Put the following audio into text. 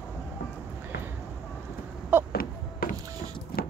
Oh.